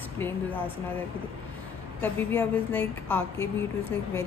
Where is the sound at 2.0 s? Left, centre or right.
Centre.